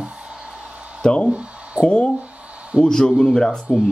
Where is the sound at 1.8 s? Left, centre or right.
Left.